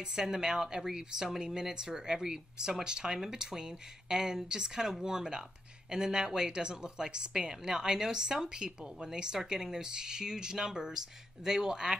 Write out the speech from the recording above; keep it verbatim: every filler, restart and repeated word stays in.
Send them out every so many minutes or every so much time in between and just kind of warm it up. And then that way it doesn't look like spam. Now, I know some people, when they start getting those huge numbers, they will